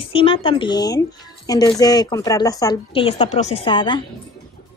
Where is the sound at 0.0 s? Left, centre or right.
Centre.